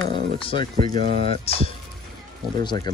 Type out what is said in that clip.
Looks like we got, well, there's like a